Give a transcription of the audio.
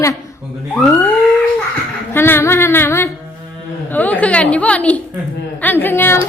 นะ โอ้ หันหน้ามา หันหน้ามา โอ้ คือกันอยู่บ่นี่ อันคืองาม